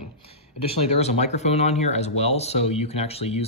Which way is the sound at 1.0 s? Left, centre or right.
Centre.